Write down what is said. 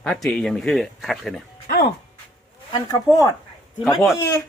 พระเจอย่างนี้คือคักเธอเนี่ย เอ้า อันข้าวโพดที่ ข้าวโพด มาจี